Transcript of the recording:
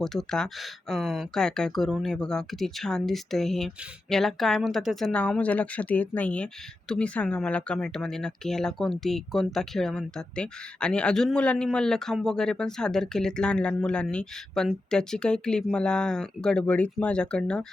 होता काय काय करून. हे बघा किती छान दिसतंय हे. याला काय म्हणतात त्याचं नाव माझ्या लक्षात येत नाही आहे. तुम्ही सांगा मला कमेंटमध्ये नक्की याला कोणता खेळ म्हणतात ते. आणि अजून मुलांनी मल्लखांब वगैरे पण सादर केलेत लहान लहान मुलांनी, पण त्याची काही क्लिप मला गडबडीत माझ्याकडनं.